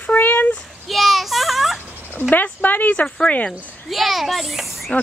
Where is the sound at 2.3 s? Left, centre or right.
Left.